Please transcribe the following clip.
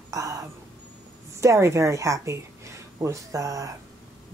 Very, very happy with